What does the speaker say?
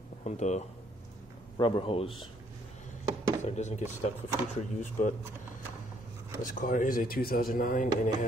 on the rubber hose so it doesn't get stuck for future use. But this car is a 2009 and it